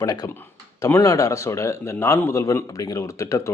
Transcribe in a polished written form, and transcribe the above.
வணக்கம். தமிழ்நாடு அரசோட இந்த நான் முதல்வன் அப்படிங்கிற ஒரு திட்டத்தோட.